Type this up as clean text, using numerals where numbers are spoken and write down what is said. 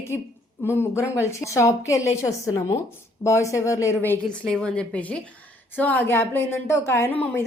మేము ముగ్గురం కలిసి షాప్కి వెళ్ళేసి వస్తున్నాము. బాయ్స్ ఎవరు లేరు, వెహికల్స్ లేవు అని చెప్పేసి. సో ఆ గ్యాప్లో ఏంటంటే ఒక ఆయన మా మీద.